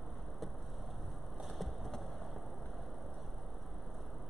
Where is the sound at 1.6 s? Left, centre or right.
Centre.